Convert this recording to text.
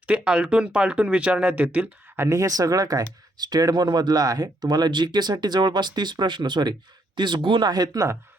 ते आलटून पालटून विचारण्यात येतील. आणि हे सगळं काय स्टेट बोर्डमधलं आहे. तुम्हाला जीकेसाठी जवळपास 30 प्रश्न, सॉरी, 30 गुण आहेत ना.